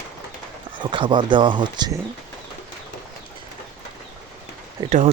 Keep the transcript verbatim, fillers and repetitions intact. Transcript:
আরও খাবার দেওয়া হচ্ছে। এটা।